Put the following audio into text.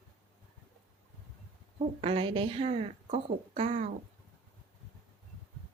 6อะไรได้5ก็69